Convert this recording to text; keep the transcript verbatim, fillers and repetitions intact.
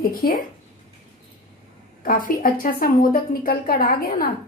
देखिए काफी अच्छा सा मोदक निकल कर आ गया ना।